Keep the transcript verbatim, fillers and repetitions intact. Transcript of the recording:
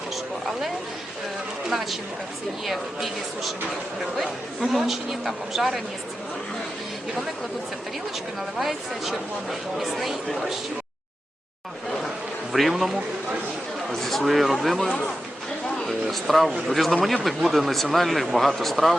Але е, начинка — це є білі сушені гриби, змочені, там обжарені з цибулькою, і вони кладуться в тарілочку і наливається червоний пісний борщ. В Рівному зі своєю родиною. Е, Страв різноманітних буде, національних багато страв.